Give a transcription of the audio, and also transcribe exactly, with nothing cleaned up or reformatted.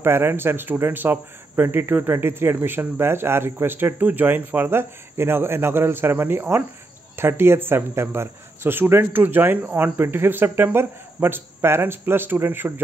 Parents and students of twenty-two twenty-three admission batch are requested to join for the inaugural ceremony on thirtieth September. So student to join on twenty-fifth September, but parents plus students should join.